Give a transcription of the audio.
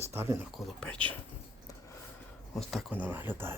Сталі навколо печі. Ось так вона виглядає.